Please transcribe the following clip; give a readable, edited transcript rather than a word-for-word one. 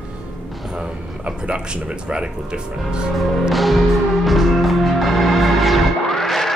A production of its radical difference.